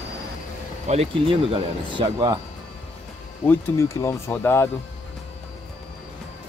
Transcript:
Olha que lindo, galera, esse Jaguar. 8 mil quilômetros rodado.